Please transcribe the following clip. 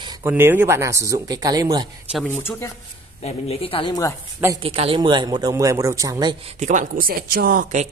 Còn nếu như bạn nào sử dụng cái cà lê 10, cho mình một chút nhé. Để mình lấy cái cà lê 10. Đây, cái cà lê 10, một đầu 10, một đầu tròng đây. Thì các bạn cũng sẽ cho cái.